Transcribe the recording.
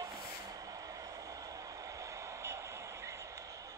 (no speech)